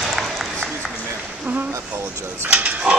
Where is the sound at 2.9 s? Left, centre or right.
Right.